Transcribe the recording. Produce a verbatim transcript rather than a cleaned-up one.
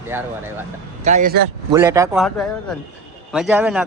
ત્યાર વાર આવ્યા હતા. કાંઈ સર, બુલેટ હાંકવા હાટુ આવ્યો હતો ને, મજા આવે ને?